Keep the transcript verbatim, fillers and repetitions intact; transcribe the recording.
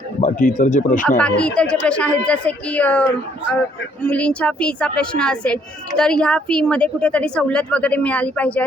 बाकी इतर जे प्रश्न आहेत? बाकी इतर जे प्रश्न आहेत, जसे की अ, अ, मुलींच्या फीचा प्रश्न असेल, तर ह्या फीमध्ये कुठेतरी सवलत वगैरे मिळाली पाहिजे.